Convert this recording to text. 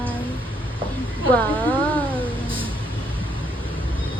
Bye.